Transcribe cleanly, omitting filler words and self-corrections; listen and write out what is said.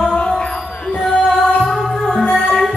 น้องเท่านั้น